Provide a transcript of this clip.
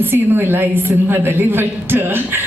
ಸೀನು ಇಲ್ಲ ಈ ಸಿನಿಮಾದಲ್ಲಿ, ಬಟ್.